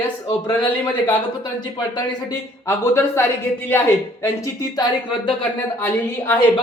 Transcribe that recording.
प्रणालीमध्ये कागदपत्रांची पडताळणीसाठी अगोदरच तारीख घेतलेली आहे, त्यांची ती तारीख रद्द करण्यात आलेली आहे.